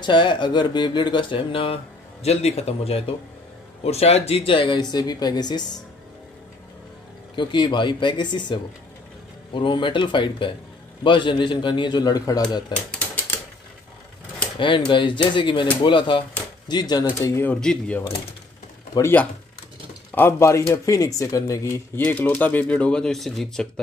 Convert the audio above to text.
अच्छा है अगर बेब्लेड का स्टेमिना जल्दी ख़त्म हो जाए तो, और शायद जीत जाएगा इससे भी पेगासस, क्योंकि भाई पेगासस है वो, और वो मेटल फाइट का है, बस जनरेशन का नहीं है जो लड़खड़ा जाता है। एंड गाइस जैसे कि मैंने बोला था जीत जाना चाहिए और जीत गया भाई, बढ़िया। अब बारी है फिनिक्स से करने की। ये इकलौता बेब्लेड होगा जो इससे जीत सकता है।